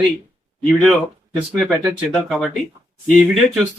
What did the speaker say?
ఈ వీడియో తెలుసుకునే ప్రయత్నం చేద్దాం. కాబట్టి ఈ వీడియో చూస్తూ.